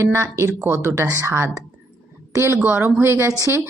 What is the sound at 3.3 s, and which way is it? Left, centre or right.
Speech, right.